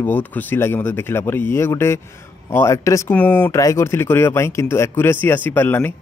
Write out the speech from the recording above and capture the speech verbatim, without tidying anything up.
ବହୁତ ଖୁସି ଲାଗେ ମୋତେ ଦେଖିଲା ପରେ। ଇଏ ଗୋଟେ ଆକ୍ଟ୍ରେସ୍କୁ ମୁଁ ଟ୍ରାଏ କରିଥିଲି କରିବା ପାଇଁ, କିନ୍ତୁ ଆକ୍ୟୁରେସି ଆସିପାରିଲାନି।